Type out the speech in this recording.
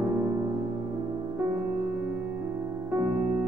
(no speech)